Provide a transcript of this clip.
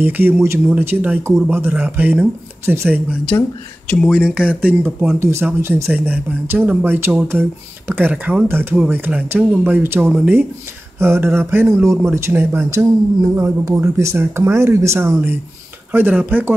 គារមួយចំនួនដែលជាដៃគូរបស់ Dara Pay ហ្នឹងផ្សេងផ្សេងបាទអញ្ចឹងជាមួយនឹងការទិញប្រព័ន្ធទូរស័ព្ទអីផ្សេងផ្សេងដែរបាទអញ្ចឹងដើម្បីចូលទៅបង្កើត account ត្រូវធ្វើអ្វីខ្លះ?អញ្ចឹងដើម្បីបញ្ចូលមកនេះ Dara Pay នឹងលោតមកដូចនេះបាទអញ្ចឹងនឹងឲ្យបងប្អូនរើសភាសាខ្មែរឬភាសាអង់គ្លេសហើយ Dara Pay គាត់។